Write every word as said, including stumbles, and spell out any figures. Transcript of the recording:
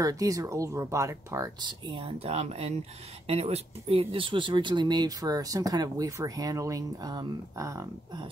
These are old robotic parts, and um, and and it was it, this was originally made for some kind of wafer handling um, um, uh,